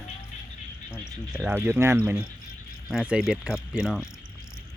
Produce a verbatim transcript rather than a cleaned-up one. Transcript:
เราหยุดงานมื้อนี้ มาใส่เบ็ดครับพี่น้อง